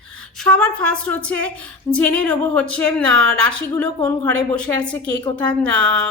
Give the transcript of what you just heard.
সবার ফার্স্ট হচ্ছে জেনে নেবো হচ্ছে রাশিগুলো কোন ঘরে বসে আছে, কে কোথায়।